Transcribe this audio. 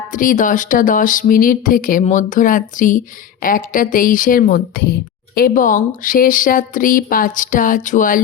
রাত্রি 10টা 10 মিনিট থেকে মধ্যরাত্রি 1টা 23-এর মধ্যে এবং শেষ রাত্রি 5টা 44।